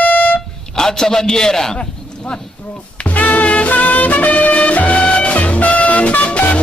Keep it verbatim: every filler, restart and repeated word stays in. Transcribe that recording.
Alza bandiera. Quattro.